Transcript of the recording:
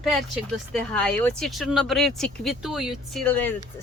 Перчик достигає, оці чорнобривці квітують ціле.